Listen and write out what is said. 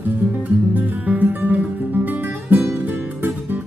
(no speech)